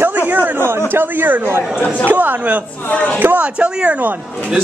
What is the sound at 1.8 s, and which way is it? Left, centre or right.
Speech, left.